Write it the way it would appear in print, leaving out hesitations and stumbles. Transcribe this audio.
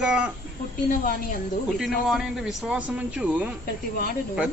పుట్టిన వాని అందు పుట్టిన వాని యందు విశ్వాసముంచు ప్రతివాడును.